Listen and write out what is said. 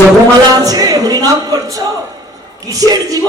জপমালা আছে, হরিনাম করছো, কিসের জীবন?